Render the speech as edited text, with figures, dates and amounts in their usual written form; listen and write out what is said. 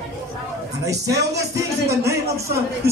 And I say all these things in the name of Son.